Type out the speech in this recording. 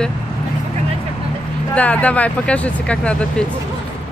Да, давай, покажите, как надо пить.